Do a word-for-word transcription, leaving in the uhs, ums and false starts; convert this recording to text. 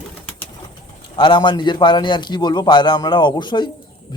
আর আমার নিজের পায়রা নিয়ে আর কী বলবো, পায়রা আপনারা অবশ্যই।